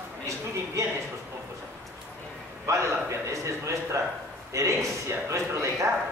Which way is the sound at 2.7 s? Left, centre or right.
Right.